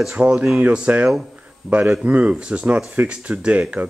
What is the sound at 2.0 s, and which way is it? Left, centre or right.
Speech, right.